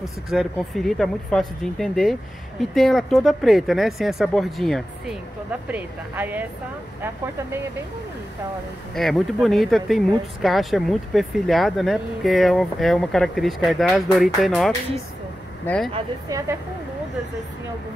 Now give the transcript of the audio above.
Se vocês quiserem conferir, tá muito fácil de entender. E tem ela toda preta, né? Sem essa bordinha. Sim, toda preta. Aí essa, a cor também é bem bonita, olha, gente. É muito bonita, tem muitos cachos, é muito perfilhada, né? Isso. Porque é uma característica aí das Doritta Inox. Isso. Né? Às vezes tem até com mudas, assim, algumas.